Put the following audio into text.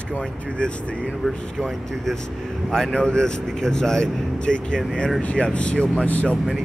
Going through this, the universe is going through this. I know this because I take in energy. I've sealed myself many